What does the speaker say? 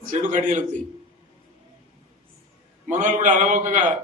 చెడు గడియలు వస్తాయి. మనోళ్ళు కూడా అలవోకగా.